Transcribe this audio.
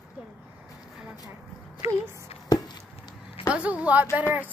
Danny, I don't care. Please. I was a lot better at